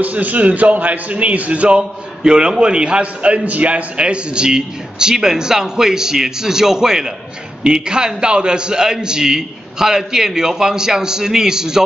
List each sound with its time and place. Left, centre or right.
0.0 s a man's voice: right; by 11.8 s centre